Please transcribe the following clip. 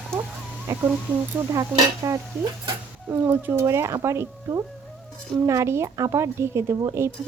এখন কিন্তু ঢাকনাটা আর কি উঁচু করে আবার একটু নাড়িয়ে আবার ঢেকে দেবো। এইভাবে।